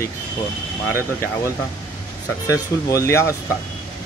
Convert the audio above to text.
6 4 मारे तो क्या बोलता, सक्सेसफुल बोल दिया उस्ताद।